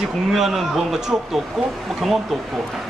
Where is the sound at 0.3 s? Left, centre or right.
Centre.